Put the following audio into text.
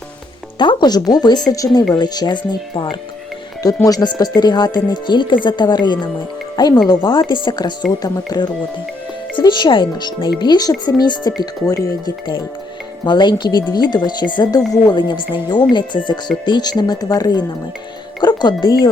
Також був висаджений величезний парк. Тут можна спостерігати не тільки за тваринами, а й милуватися красотами природи. Звичайно ж, найбільше це місце підкорює дітей. Маленькі відвідувачі з задоволенням знайомляться з екзотичними тваринами – крокодилами,